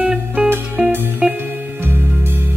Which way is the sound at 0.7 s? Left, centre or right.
Right.